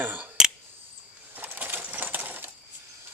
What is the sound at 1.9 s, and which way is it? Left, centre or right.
Typewriter, right.